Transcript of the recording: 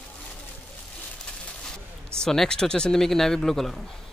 So next వచ్చేసింది మీకు navy blue colour.